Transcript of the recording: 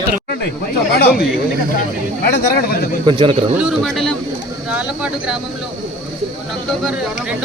కొంచెం వెనక్కి రా. పుల్లూరు మండలం రాళ్లపాడు గ్రామంలో అక్టోబర్ 2వ.